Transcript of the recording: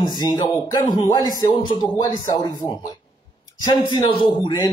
Mzinga wa ukani huwalise, wo ntsoto huwalisa urivumwe. Sha ntsina zo hurenda.